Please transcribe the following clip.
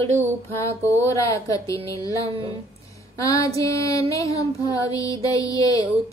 ફાંકો રાખતી નીલમ. આજે ને હંફાવી દઈએ.